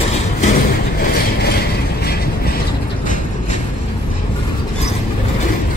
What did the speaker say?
(no speech)